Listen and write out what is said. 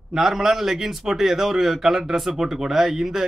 நார்மலான லெகின்ஸ் போட்டு ஏதோ ஒரு கலர் ட்ரெஸ்ஸை போட்டு கூட இந்த